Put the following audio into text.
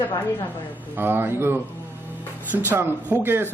많이 사가요. 아, 이거 순창 호계.